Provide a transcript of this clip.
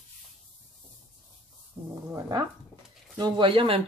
Donc voilà. Donc vous voyez en même